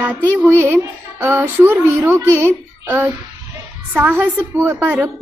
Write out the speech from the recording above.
आते हुए शूरवीरों के साहस पर।